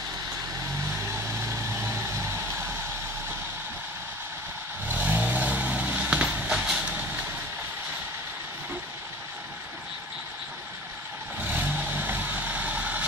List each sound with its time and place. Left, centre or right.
1.0 s vehicle: right
4.8 s vehicle: right
6.5 s vehicle: centre
11.4 s vehicle: right